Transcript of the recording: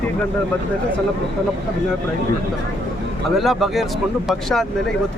ಗಂಡರ ಮಧ್ಯದಲ್ಲಿ ಸಣ್ಣ ಪುಟ್ಟ ಸಣ್ಣ ಪುಟ್ಟ ಭಿನ್ನಾಭಿಪ್ರಾಯಗಳು ಇರ್ತವೆ. ಅವೆಲ್ಲ ಬಗೆಹರಿಸ್ಕೊಂಡು ಪಕ್ಷ ಆದಮೇಲೆ ಇವತ್ತು.